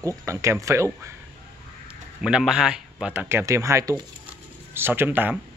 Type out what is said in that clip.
Quốc, tặng kèm phễu 1532 và tặng kèm thêm hai tụ 6.8.